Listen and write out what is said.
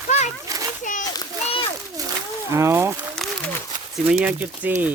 พ่อจะไปแช่อีกแล้ว เอา สิมาเยี่ยมจุดจี